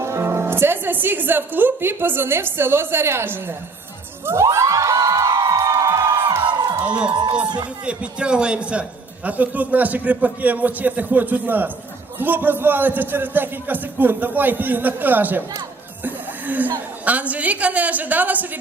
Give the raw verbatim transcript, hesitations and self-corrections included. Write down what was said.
Це засік завклуб і позвонив в село Заряжене. Алло, алло, селюки, підтягуємося, а то тут наші кріпаки мочити хочуть нас. Клуб розвалиться через декілька секунд, давайте їх накажемо. Анжеліка не ожидала, що.